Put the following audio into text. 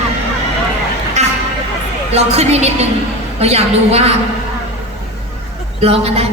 อ่ะ ลองขึ้นให้นิดนึง เราอยากดูว่า ร้องกันได้